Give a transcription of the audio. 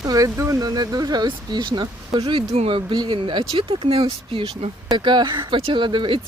Веду, ну не дуже успішно. Хожу і думаю: блін, а чого так не успішно? Така почала дивитися.